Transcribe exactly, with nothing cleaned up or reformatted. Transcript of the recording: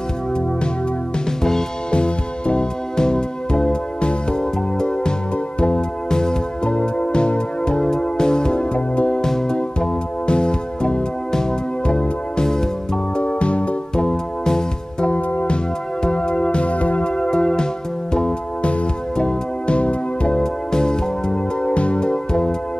(no speech)